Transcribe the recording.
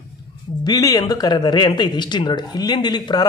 ಬಿಳಿ ಎಂದು ಕರೆದರೆ ಅಂತ ಇದೆ. ಇಷ್ಟಿಂದ ನೋಡಿ, ಇಲ್ಲಿಂದ ಇಲ್ಲಿಗೆ ಪ್ರಾರಂಭ.